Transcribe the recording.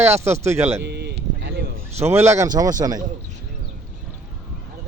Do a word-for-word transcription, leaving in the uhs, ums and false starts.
আস্তে আস্তে খেলেন, সময় লাগান, সমস্যা নাই।